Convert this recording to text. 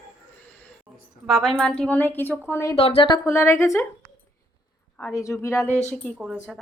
বাবাই মান্টি মনে হয় কিছুক্ষণ এই দরজাটা খোলা রেখেছে, আর এই যে বিড়ালে এসে কি করেছে।